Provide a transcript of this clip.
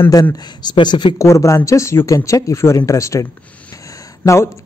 And then specific core branches you can check if you are interested. Now,